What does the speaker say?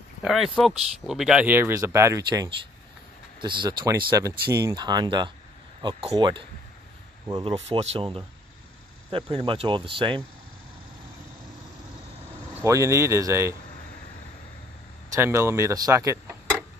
All right, folks, what we got here is a battery change. This is a 2017 Honda Accord with a little four-cylinder. They're pretty much all the same. All you need is a 10 millimeter socket.